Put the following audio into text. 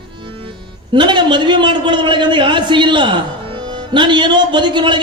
ನನಗೆ ಮದುವೆ ಮಾಡ್ಕೊಳ್ಳೋದ್ರೊಳಗೆ ಅಂದ್ರೆ ಆಸೆ ಇಲ್ಲ. ನಾನು ಏನೋ ಬದುಕಿನೊಳಗೆ.